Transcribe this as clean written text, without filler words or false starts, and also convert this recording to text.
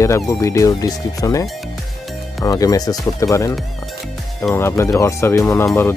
রাখবো ভিডিওর ডিসক্রিপশনে, আমাকে মেসেজ করতে পারেন এবং আপনাদের হোয়াটসঅ্যাপ ইমো নাম্বারও।